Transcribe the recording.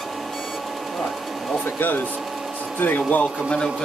Right, and off it goes. It's doing a welcome, then it'll do